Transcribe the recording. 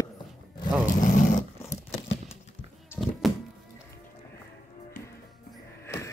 Oh.